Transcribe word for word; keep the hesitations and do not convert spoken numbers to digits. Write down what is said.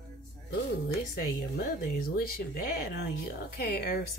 Ooh, they say your mother is wishing bad on you. Okay, Earth.